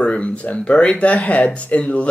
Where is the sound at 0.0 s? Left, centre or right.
Left.